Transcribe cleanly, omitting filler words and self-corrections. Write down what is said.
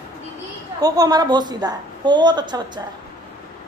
Cocoa हमारा बहुत सीधा है, बहुत अच्छा बच्चा है।